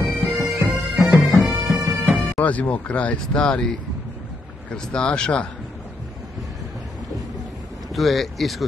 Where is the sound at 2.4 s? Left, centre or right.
Centre.